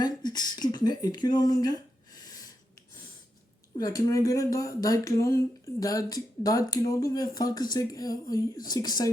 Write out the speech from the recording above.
Üçlükle etkili olunca rakibine göre daha etkili oldu ve farkı 8 sayı.